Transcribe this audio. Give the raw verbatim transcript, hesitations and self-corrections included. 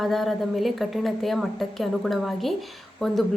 ಆಧಾರದ ಮೇಲೆ ಕಠಿಣತೆಯ ಮಟ್ಟಕ್ಕೆ ಅನುಗುಣವಾಗಿ ಒಂದು.